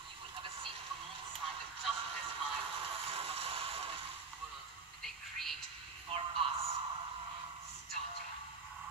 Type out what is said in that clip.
You will have a seat alongside them just as I will to watch the wonderful world that they create for us. Starting.